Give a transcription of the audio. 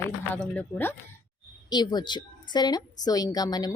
భాగంలో కూడా ఇవ్వచ్చు. సరేనా? సో ఇంకా మనము.